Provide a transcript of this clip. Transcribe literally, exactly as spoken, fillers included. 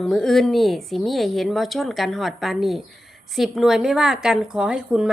มื้ออื่นนี่สิมีให้เห็นบ่ชนกันฮอดปานนี้สิบหน่วยไม่ว่ากันขอให้คุณ